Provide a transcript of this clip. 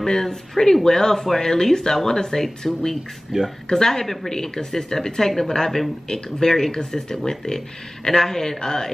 Pretty well for at least, I want to say 2 weeks. Yeah. Because I have been pretty inconsistent. I've been taking them, but I've been very inconsistent with it. And I had